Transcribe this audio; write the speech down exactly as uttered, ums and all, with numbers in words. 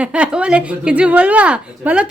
বলে কিছু বলবা? বলো।